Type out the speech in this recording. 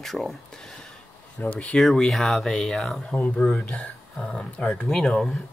Control. And over here we have a homebrewed Arduino.